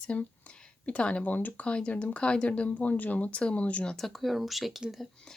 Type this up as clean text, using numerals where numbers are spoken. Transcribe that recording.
Bir tane boncuk kaydırdım. Kaydırdığım boncuğumu tığımın ucuna takıyorum bu şekilde.